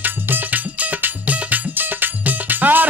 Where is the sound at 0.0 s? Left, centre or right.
Right.